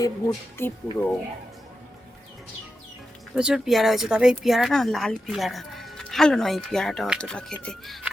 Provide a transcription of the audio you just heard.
ভর্তি পুরো, প্রচুর পেয়ারা হয়েছে। তবে এই পেয়ারাটা লাল পেয়ারা, ভালো নয় এই পেয়ারাটা অতটা খেতে।